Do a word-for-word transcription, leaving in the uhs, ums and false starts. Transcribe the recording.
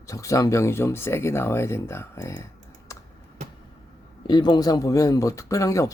적수한병이 좀 세게 나와야 된다. 예. 일봉상 보면 뭐 특별한 게 없.